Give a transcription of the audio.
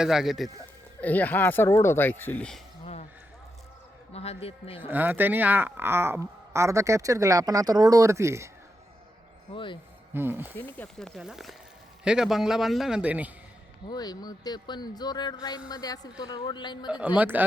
जागेत आहेत. हे हा असा रोड होता ॲक्च्युली. हा, मग हा देत नाही. हा, त्यांनी अर्धा कॅप्चर केला. आपण आता रोडवरती आहे. होय. त्यांनी कॅप्चर केला. हे काय बंगला बांधला ना त्यांनी. होय, मग ते पण जो रोड लाईन मध्ये असेल तो रोड लाईन मध्ये. मग.